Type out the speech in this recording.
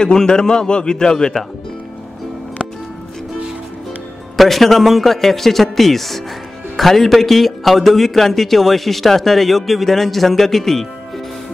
गुणधर्म व विद्राव्यता. प्रश्न क्रमांक 136, खालीलपैकी औद्योगिक क्रांतीचे वैशिष्ट्य असणाऱ्या योग्य विधानांची संख्या किती?